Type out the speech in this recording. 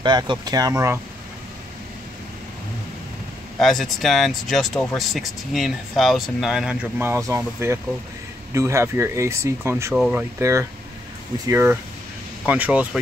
Backup camera. As it stands, just over 16,900 miles on the vehicle. Do have your AC control right there with your controls for